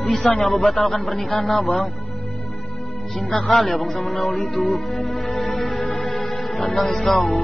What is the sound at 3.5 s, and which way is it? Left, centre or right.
Speech, centre.